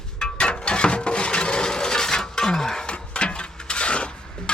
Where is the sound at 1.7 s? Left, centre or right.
Left.